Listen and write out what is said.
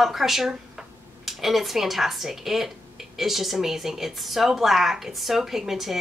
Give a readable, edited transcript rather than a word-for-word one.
Crushr, and it's fantastic. It is just amazing. It's so black, it's so pigmented.